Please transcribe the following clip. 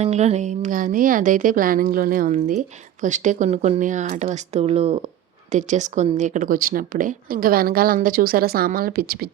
ఏం కానీ అదైతే ప్లానింగ్లోనే ఉంది. ఫస్టే కొన్ని కొన్ని ఆట వస్తువులు తెచ్చేసుకుంది ఇక్కడికి వచ్చినప్పుడే. ఇంకా వెనకాల అందరు చూసారా సామాన్లు పిచ్చి పిచ్చి.